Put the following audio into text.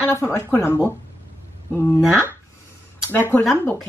Einer von euch Columbo? Na? Wer Columbo